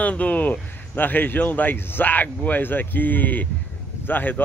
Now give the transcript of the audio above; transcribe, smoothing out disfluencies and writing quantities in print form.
Na região das águas aqui, dos arredores.